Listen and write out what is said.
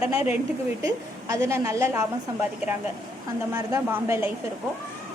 உடனே ரெண்ட்டுக்கு விட்டு அதில் நல்ல லாபம் சம்பாதிக்கிறாங்க. அந்த மாதிரி தான் பாம்பே லைஃப் இருக்கும்.